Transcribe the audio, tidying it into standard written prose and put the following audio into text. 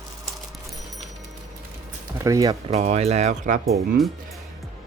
เรียบร้อยแล้วครับผม